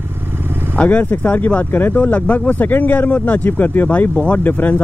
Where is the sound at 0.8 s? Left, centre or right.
Left.